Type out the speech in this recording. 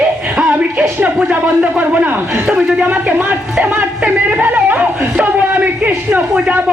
আমি কৃষ্ণ পূজা বন্ধ করব না। তুমি যদি আমাকে মারতে মারতে মেরে ফেলো, তবু আমি কৃষ্ণ পূজা।